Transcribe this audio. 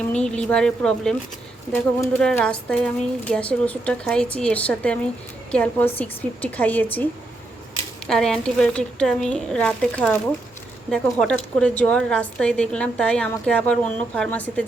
এমনি লিভারের প্রবলেম। দেখো বন্ধুরা, রাস্তায় আমি গ্যাসের ওষুধটা খাইয়েছি, এর সাথে আমি ক্যালপল 650 খাইয়েছি, আর অ্যান্টিবায়োটিকটা আমি রাতে খাওয়াবো। দেখো হঠাৎ করে জ্বর রাস্তায় দেখলাম, তাই আমাকে আবার অন্য ফার্মাসিতে।